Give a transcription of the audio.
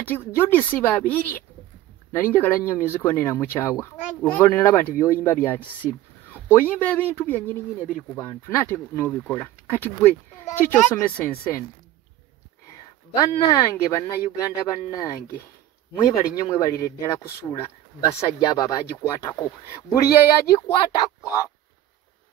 Kati Judith Babirye, nali njagala nnyo music one namukyawa okuva lwe nalaba nti by'oyimba bya kisiru, oyimba ebintu byennyininyini ebiri ku bantu naate n'obikola. Kati gwe kikyosomesa ensi eno? Bannange Bannayuganda, bannange, mwebale nnyo, mwebalire ddala kusuula basajja abo abagikwatako, buli eyagikwatako.